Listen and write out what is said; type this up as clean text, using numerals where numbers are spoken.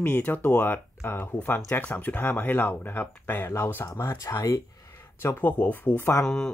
มีเจ้าตัวหูฟังแจ็ค 3.5 มาให้เรานะครับ แต่เราสามารถใช้ เจ้าพวกหูฟัง